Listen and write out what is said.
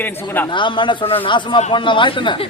சுகுணா. நாம என்ன சொன்ன, நாசமா போன வாய்த்துன.